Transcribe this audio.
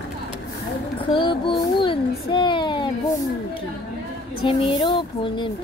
그부은 세 봉기 재미로 보는.